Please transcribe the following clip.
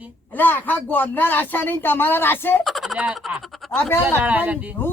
એટલે આખા ગોમના રાશા નહીં, તમારા રાશે. અલ્યા, આ આ પેલા કેટલા દાડા આલ્યા તે? હું.